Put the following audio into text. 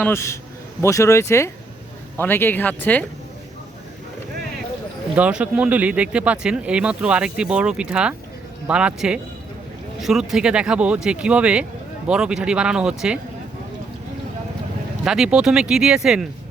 মানুষ বসে রয়েছে, অনেকেই খাচ্ছে। দর্শক মণ্ডলী দেখতে পাচ্ছেন এইমাত্র আরেকটি বড় পিঠা বানাচ্ছে। শুরু থেকে দেখাবো যে কিভাবে বড় পিঠাটি বানানো হচ্ছে। দাদি, প্রথমে কি দিয়েছেন?